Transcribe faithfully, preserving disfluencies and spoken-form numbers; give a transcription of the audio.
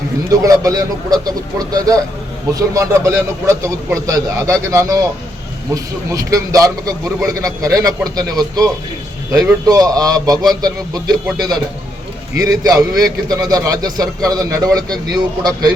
ಹಿಂದೂಗಳ ಬಲಿಯನ್ನು ಕೂಡ ತೆಗೆದುಕೊಳ್ತಾ ಇದೆ, ಮುಸಲ್ಮಾನರ ಬಲಿಯನ್ನು ಕೂಡ ತೆಗೆದುಕೊಳ್ತಾ ಇದೆ. ಹಾಗಾಗಿ ನಾನು ಮುಸ್ ಮುಸ್ಲಿಂ ಧಾರ್ಮಿಕ ಗುರುಗಳಿಗೆ ನಾನು ಕರೆಯನ್ನು ಕೊಡ್ತೇನೆ ಇವತ್ತು. ದಯವಿಟ್ಟು ಆ ಭಗವಂತ ನಿಮಗೆ ಬುದ್ಧಿ ಕೊಟ್ಟಿದ್ದಾನೆ. ಈ ರೀತಿ ಅವಿವೇಕಿತನದ ರಾಜ್ಯ ಸರ್ಕಾರದ ನಡವಳಿಕೆಗೆ ನೀವು ಕೂಡ ಕೈ.